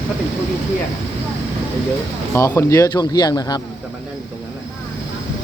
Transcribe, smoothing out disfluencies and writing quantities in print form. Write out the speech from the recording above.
ถ้าเป็นช่วงเที่ยงๆจะเยอะ อ๋อ คนเยอะช่วงเที่ยงนะครับ แต่มันแน่นอยู่ตรงนั้นแหละ